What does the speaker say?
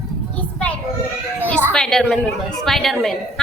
Spiderman হইবা, Spiderman.